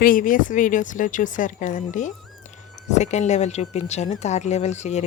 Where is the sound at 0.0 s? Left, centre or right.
Left.